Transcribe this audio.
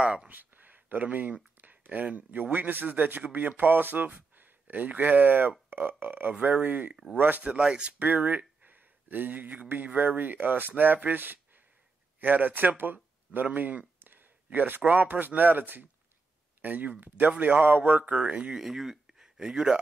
Problems. That I mean, and your weaknesses that you could be impulsive, and you could have a very rusted like spirit. And you could be very snappish. You had a temper. You know what I mean? You got a strong personality, and you definitely a hard worker, and you the